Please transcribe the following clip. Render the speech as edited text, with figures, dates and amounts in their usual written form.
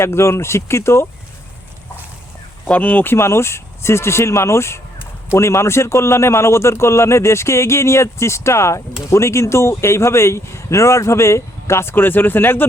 একজন শিক্ষিত কর্মমুখী মানুষ, সৃষ্টিশীল মানুষ। উনি মানুষের কল্যাণে, মানবতার কল্যাণে, দেশকে এগিয়ে নিয়ে চেষ্টা উনি কিন্তু এইভাবেই নিরলসভাবে কাজ করে চলেছেন। একজন।